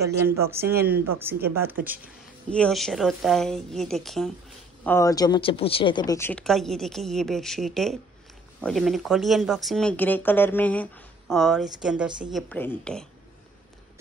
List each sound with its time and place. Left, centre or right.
0.0 s speech: centre
2.5 s speech: centre